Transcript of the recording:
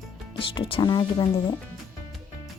ಎಷ್ಟು ಚೆನ್ನಾಗಿ ಬಂದಿದೆ.